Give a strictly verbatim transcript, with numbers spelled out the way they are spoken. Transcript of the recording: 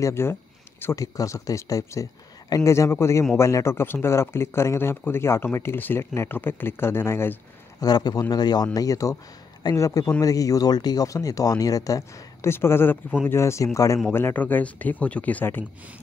आप जो है इसको ठीक कर सकते हैं इस टाइप से। एंड गाइस यहाँ पे आपको देखिए मोबाइल नेटवर्क के ऑप्शन पे अगर आप क्लिक करेंगे तो यहाँ पे आपको देखिए automatically select network पे क्लिक कर देना है गाइस, अगर आपके फ़ोन में अगर ये ऑन नहीं है तो। एंड आपके फ़ोन में देखिए यूज़ वोल्टी का ऑप्शन ये तो ऑन ही रहता है। तो इस प्रकार से आपके फ़ोन में जो है SIM card and mobile network guys ठीक हो चुकी है सेटिंग।